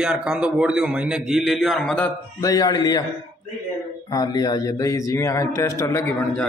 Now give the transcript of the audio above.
यार कांदो बोर लियो, महीने घी ले लियो और मदा दही आली लिया। हाँ लिया, ये दही जीमिया का टेस्ट अलग ही बन जाए।